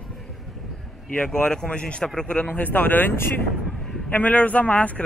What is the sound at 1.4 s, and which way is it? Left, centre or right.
A man's voice, centre.